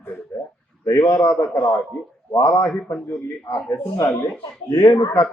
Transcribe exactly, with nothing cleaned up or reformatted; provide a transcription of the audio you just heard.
ಹೇಳಿದ್ರೆ, ದೈವಾರಾಧಕರಾಗಿ ವಾರಾಹಿ ಪಂಜುರ್ಲಿ ಆ ಹೆಸರಿನಲ್ಲಿ ಏನು ಕಥೆ.